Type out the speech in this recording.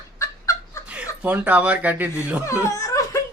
ফোনটা আবার কাটিয়ে দিল।